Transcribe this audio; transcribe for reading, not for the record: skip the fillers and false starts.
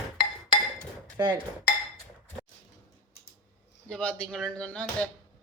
சரி, இங்கே பார்த்தீங்கன்னு சொன்னால் அந்த